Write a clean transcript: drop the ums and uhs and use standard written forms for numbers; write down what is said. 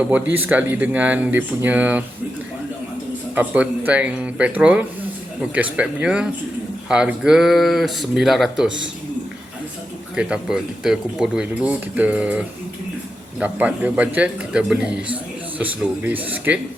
Body sekali dengan dia punya apa, tank petrol. Okey, spek punya harga 900. Okey, tak apa, kita kumpul duit dulu, kita dapat dia bajet, kita beli slow, beli sikit.